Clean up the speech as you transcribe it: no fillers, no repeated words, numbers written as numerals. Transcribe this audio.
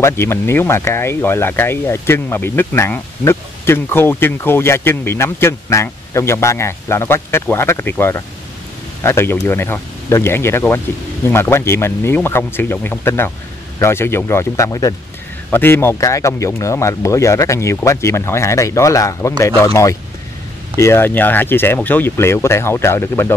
Anh chị mình nếu mà cái gọi là cái chân mà bị nứt nặng, nứt chân khô da chân bị nấm chân nặng trong vòng 3 ngày là nó có kết quả rất là tuyệt vời rồi. Đó, từ dầu dừa này thôi, đơn giản vậy đó cô anh chị. Nhưng mà cô anh chị mình nếu mà không sử dụng thì không tin đâu, rồi sử dụng rồi chúng ta mới tin. Và thêm một cái công dụng nữa mà bữa giờ rất là nhiều cô anh chị mình hỏi Hải đây, đó là vấn đề đồi mồi. Thì nhờ Hải chia sẻ một số dược liệu có thể hỗ trợ được cái bệnh đồi.